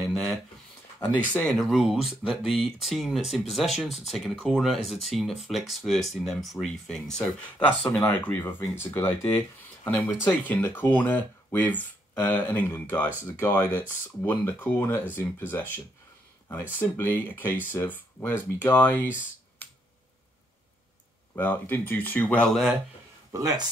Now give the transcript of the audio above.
In there. And they say in the rules that the team that's in possession, so taking the corner, is the team that flicks first in them three things. So that's something I agree with. I think it's a good idea. And then we're taking the corner with an England guy. So the guy that's won the corner is in possession. And it's simply a case of, where's me guys? Well, he didn't do too well there. But let's